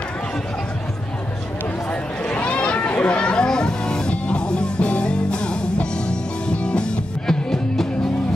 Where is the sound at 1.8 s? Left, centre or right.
Left.